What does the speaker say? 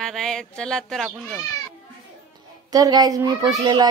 आहे. चला तर आपण जाऊ. तर गाईज, मी पोचलेलो.